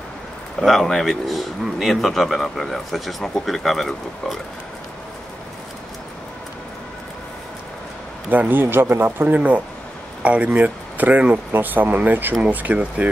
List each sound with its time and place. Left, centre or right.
0.6 s speech: centre
8.3 s speech: right
9.3 s speech: right